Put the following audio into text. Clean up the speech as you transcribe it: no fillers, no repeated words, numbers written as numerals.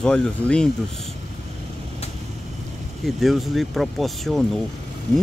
Olhos lindos que Deus lhe proporcionou.